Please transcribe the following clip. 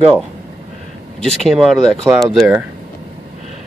Go. It just came out of that cloud there.